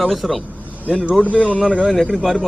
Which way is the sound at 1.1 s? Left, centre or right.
Right.